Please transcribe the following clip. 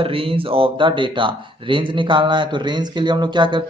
Range of the data, range निकालना है तो रेंज के लिए हम लोग क्या करते